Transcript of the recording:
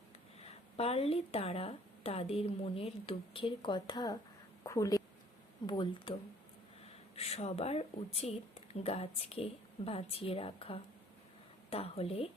পারলে তারা তাদের মনের দুঃখের কথা খুলে বলতো। সবার উচিত গাছকে বাঁচিয়ে রাখা, তাহলে।